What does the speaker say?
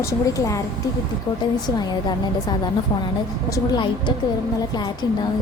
കുറച്ചും കൂടി ക്ലാരിറ്റി കിട്ടിക്കോട്ടെ എന്ന് വെച്ച് വാങ്ങിയത്. കാരണം എന്റെ സാധാരണ ഫോണാണ്, കുറച്ചും കൂടി ലൈറ്റൊക്കെ വരുമ്പോൾ നല്ല ക്ലാരിറ്റി ഉണ്ടാകുമെന്ന്.